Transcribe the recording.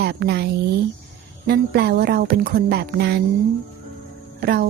แบบไหน นั่นแปลว่าเราเป็นคนแบบนั้น เรา